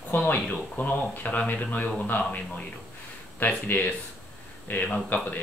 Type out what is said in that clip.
この色、このキャラメルのような飴の色、大好きです。マグカップ。